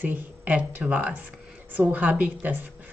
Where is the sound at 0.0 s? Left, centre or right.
Right.